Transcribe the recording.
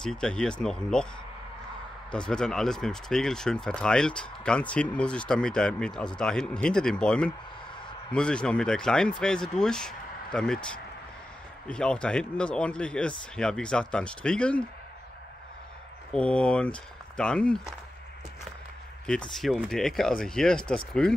Sieht ja, hier ist noch ein Loch. Das wird dann alles mit dem Striegel schön verteilt. Ganz hinten muss ich dann also da hinten hinter den Bäumen, muss ich noch mit der kleinen Fräse durch, damit ich auch da hinten das ordentlich ist. Ja, wie gesagt, dann striegeln. Und dann geht es hier um die Ecke. Also hier ist das Grün.